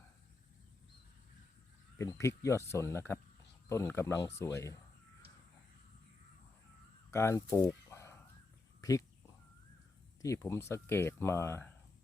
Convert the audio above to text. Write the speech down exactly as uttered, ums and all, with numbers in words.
เป็นพริกยอดสนนะครับ ต้นกำลังสวย การปลูก พริก ที่ผมสังเกตมา